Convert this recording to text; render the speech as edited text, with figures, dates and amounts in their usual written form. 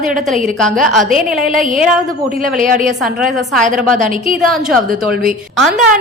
இடத்துல இருக்காங்க. அதே நிலையில 7வது போட்டியில விளையாடிய சன்ரைசர்ஸ் ஹைதராபாத் அணிக்கு இது 5வது தோல்வி. அந்த